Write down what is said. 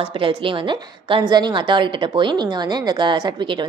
ஹாஸ்பிட்டல்ஸ்லேயும் வந்து கன்சர்னிங் அத்தாரிட்டிகிட்ட போய் நீங்கள் வந்து இந்த சர்டிஃபிகேட் வந்து.